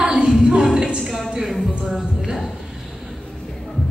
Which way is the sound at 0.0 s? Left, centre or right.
Right.